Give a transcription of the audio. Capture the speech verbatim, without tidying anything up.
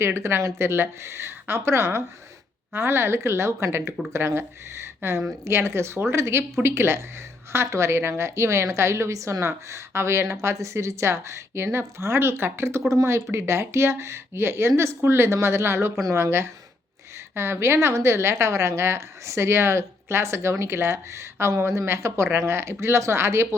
எடுக்கிறாங்கன்னு தெரில. அப்புறம் ஆள் ஆளுக்கு லவ் கண்டென்ட் கொடுக்குறாங்க. எனக்கு சொல்கிறதுக்கே பிடிக்கல. ஹார்ட் வரைகிறாங்க. இவன் எனக்கு I love you சொன்னான், அவள் என்னை பார்த்து சிரித்தா. என்ன பாடல் கட்டுறது கூடமா இப்படி டேட்டியாக? எ எந்த ஸ்கூலில் இந்த மாதிரிலாம் அலோவ் பண்ணுவாங்க? வேணா வந்து லேட்டாக வராங்க, சரியாக கிளாஸை கவனிக்கலை, அவங்க வந்து மேக்கப் போடுறாங்க, இப்படிலாம் சொ அதே.